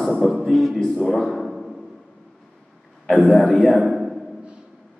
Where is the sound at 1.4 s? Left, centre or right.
Centre.